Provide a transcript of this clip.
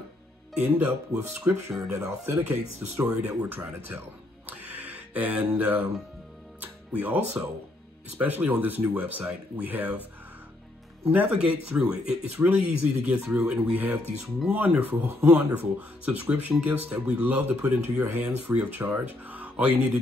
End up with scripture that authenticates the story that we're trying to tell. And we also, especially on this new website, we have navigate through it. It's really easy to get through, and we have these wonderful, wonderful subscription gifts that we love to put into your hands free of charge. All you need to